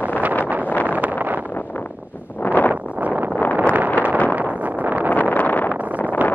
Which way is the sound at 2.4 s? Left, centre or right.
Left.